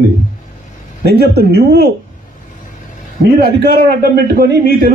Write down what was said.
నేను చెప్తాను, మీరు అధికారం అడ్డం పెట్టుకొని మీ తెలుగు.